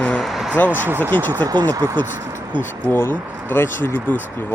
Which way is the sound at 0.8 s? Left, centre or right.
Right.